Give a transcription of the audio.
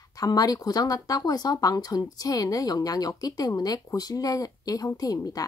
단말이 고장났다고 해서 망 전체에는 영향이 없기 때문에 고신뢰의 형태입니다.